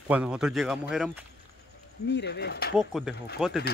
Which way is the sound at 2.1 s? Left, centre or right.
Left.